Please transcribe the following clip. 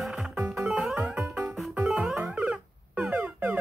(no speech)